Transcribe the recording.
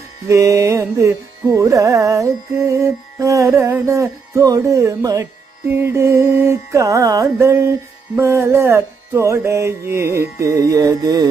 வேந்து குரக்கு அரண தொடு மட்டிடு காந்தள் மலர் தொடையீட்டியது.